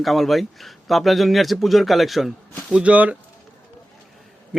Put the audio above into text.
কামাল ভাই। তো আপনার জন্য নিয়ে আসছি পুজোর কালেকশন, পুজোর।